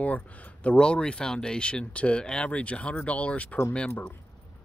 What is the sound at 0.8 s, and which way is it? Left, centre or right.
Speech, left.